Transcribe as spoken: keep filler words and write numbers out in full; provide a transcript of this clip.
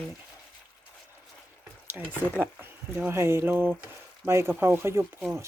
ใกล้เสร็จละ เดี๋ยวให้รอใบกะเพราเขายุบก็